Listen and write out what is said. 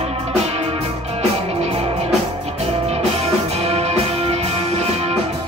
(no speech)